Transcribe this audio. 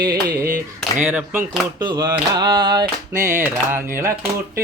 നേരപ്പം കൂട്ടുവാനായി നേരാങ്ങിള കൂട്ടി.